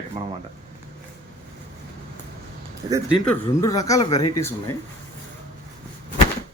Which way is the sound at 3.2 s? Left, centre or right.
Centre.